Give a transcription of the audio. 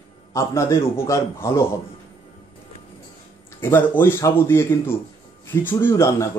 আপনাদের উপকার ভালো হবে। এবার ওই সাবু দিয়ে কিন্তু খিচুড়িও রান্না।